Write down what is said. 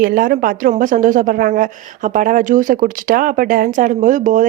எல்லாரும் பார்த்து ரொம்ப சந்தோஷப்படுறாங்க. அப்பாடா ஜூஸை குடிச்சிட்டா அப்போ டான்ஸ் ஆடும்போது போதை.